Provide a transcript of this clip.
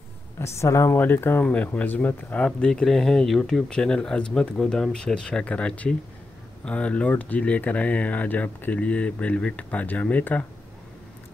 अस्सलाम वालेकुम, मैं हूं अज़मत। आप देख रहे हैं यूट्यूब चैनल अज़मत गोदाम शेरशाह कराची। लोट जी लेकर आए हैं आज आपके लिए वेलवेट पाजामे का।